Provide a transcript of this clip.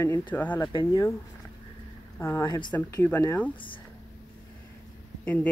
Into a jalapeno. I have some cubanelles, and